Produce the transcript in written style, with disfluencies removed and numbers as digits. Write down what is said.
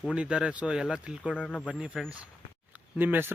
ಉಣಿದ್ದಾರೆ. So ಎಲ್ಲ ತಿಳ್ಕೊಳ್ಳೋಣ ಬನ್ನಿ ಫ್ರೆಂಡ್ಸ್. ನಿಮ್ಮ ಹೆಸರು?